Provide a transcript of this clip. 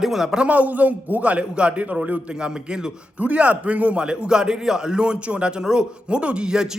တေးဝင်လာပထမဦးဆုံးဂိုးကလည်းဥဂါတေးတော်တော်လေးကိုတင်ငါမကင်းလို့ဒုတိယသွင်းဂိုးမှာလည်းဥဂါတေးတယောက်အလွန်ကျွံဒါကျွန်တော်တို့ငုတ်တုတ်ကြီးရက်ကြီး။